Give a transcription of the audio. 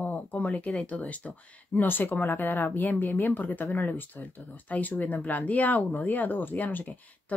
Cómo le queda y todo esto. No sé cómo la quedará bien, bien, bien, porque todavía no lo he visto del todo. Está ahí subiendo en plan día 1, día 2, día no sé qué.